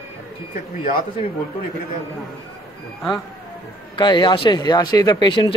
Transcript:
ठीक आहे, तुम्ही या तसे मी बोलतो ना इकडे त्या. हां, काय हे असे इथं पेशंटचे.